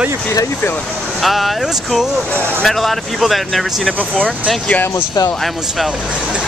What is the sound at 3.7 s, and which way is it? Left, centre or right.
Speech, centre.